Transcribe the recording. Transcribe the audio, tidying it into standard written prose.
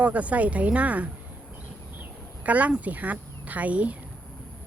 ก็ใช้ไถนา กำลังสิหัดไถ